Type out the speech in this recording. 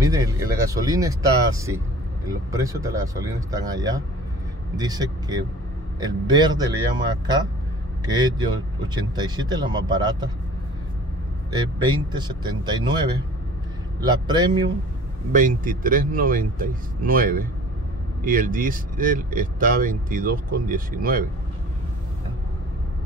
Miren, la gasolina está así. Los precios de la gasolina están allá. Dice que el verde le llama acá, que es de 87, la más barata, es 20.79. La premium 23.99 y el diésel está a 22.19.